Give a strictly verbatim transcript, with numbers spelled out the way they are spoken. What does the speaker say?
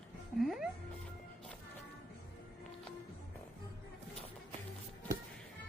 응?